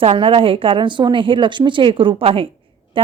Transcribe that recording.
चालणार आहे, कारण सोने हे लक्ष्मीचे एक रूप आहे.